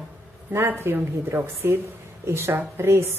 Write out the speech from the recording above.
Nátrium-hidroxid és a réz.